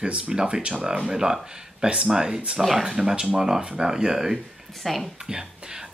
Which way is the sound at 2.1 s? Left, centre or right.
Right.